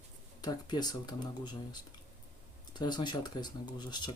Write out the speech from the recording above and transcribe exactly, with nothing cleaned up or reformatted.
Tak, pieseł tam na górze jest. Twoja sąsiadka jest na górze, szczeka.